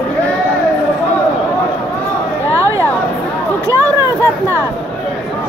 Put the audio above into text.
Já, já. Þú kláraðu þarna.